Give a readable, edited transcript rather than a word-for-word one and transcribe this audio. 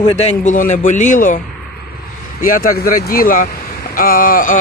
Другий день було не боліло. Я так зраділа. А